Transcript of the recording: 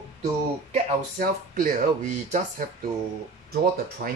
To get ourselves clear, we just have to draw the triangle.